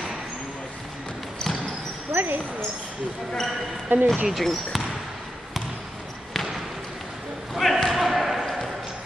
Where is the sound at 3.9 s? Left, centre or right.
Right.